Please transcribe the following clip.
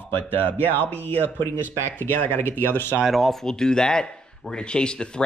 But yeah, I'll be putting this back together. I got to get the other side off. We'll do that. We're going to chase the thread.